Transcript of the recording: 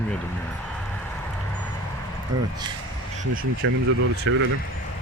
Bilmiyordum yani. Evet. Şunu şimdi kendimize doğru çevirelim.